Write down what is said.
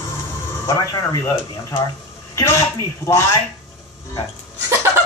What am I trying to reload? The MTAR? Get off me, fly! Okay.